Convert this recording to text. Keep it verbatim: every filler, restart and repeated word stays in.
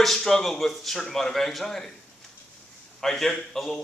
Struggled with a certain amount of anxiety. I get a little